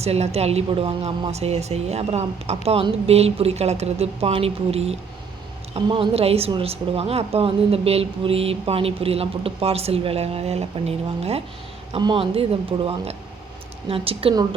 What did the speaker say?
எல்லாத்தையும் அள்ளி போடுவாங்க அம்மா செய்ய செய்ய. அப்புறம் அப்பா வந்து பேல்பூரி கலக்கிறது, பானிபூரி. அம்மா வந்து ரைஸ் நூடுல்ஸ் போடுவாங்க. அப்பா வந்து இந்த பேல்பூரி, பானிபூரி எல்லாம் போட்டு பார்சல் வேலை எல்லாம் பண்ணிடுவாங்க. அம்மா வந்து இதை போடுவாங்க. நான் சிக்கன் நூடுல்ஸ்.